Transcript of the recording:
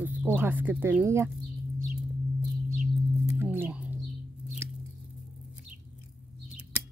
Sus hojas que tenía. Miren.